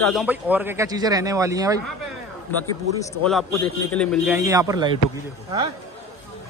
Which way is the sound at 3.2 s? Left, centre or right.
Centre.